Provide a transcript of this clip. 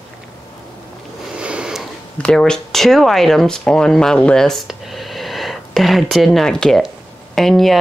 There was two items on my list that I did not get. And yes,